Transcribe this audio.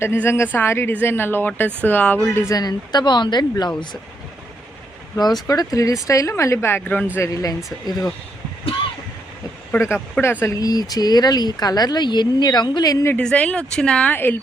నిజంగా sorry design, lotus, ఆవుల design ఎంత బాగుంది. అండ్ బ్లౌజ్ కూడా 3D style, మళ్ళీ బ్యాక్గ్రౌండ్ జరీ లైన్స్. ఇదిగో ఎప్పటికప్పుడు అసలు ఈ చీరలు ఈ కలర్లో ఎన్ని రంగులు ఎన్ని డిజైన్లు వచ్చినా.